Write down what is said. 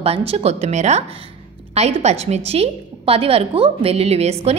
Bunch కొత్తిమీర, 5 పచ్చిమిర్చి, 10 వరకు వెల్లుల్లి వేసుకొని.